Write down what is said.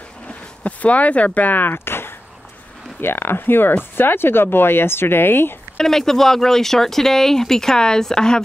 The flies are back. Yeah, you are such a good boy yesterday. I'm going to make the vlog really short today because I have